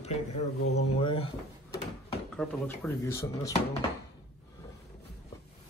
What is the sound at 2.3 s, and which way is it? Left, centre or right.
Speech, centre.